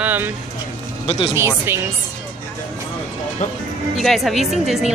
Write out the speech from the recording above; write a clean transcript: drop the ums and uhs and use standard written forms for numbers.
But there's more. These things. You guys, have you seen Disney?